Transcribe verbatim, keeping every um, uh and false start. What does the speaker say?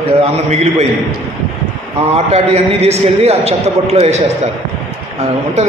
అన్నం మిగిలిపోయింది, అట్టాటి అన్నీ తీసుకెళ్ళి ఆ చెత్త బుట్టలో వేసేస్తారు. ఉంటుంది.